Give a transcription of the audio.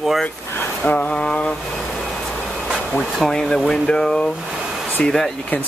Work. We clean the window. See that? You can.